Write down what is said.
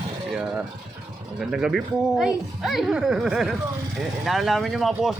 Kaya, magandang gabi po. Ay! Inaano namin yung mga post.